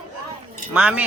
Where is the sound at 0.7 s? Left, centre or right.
Centre.